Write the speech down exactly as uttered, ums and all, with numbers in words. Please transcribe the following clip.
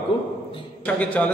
आपको के चालीस।